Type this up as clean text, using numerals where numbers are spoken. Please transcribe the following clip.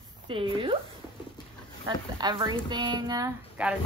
So that's everything. Got to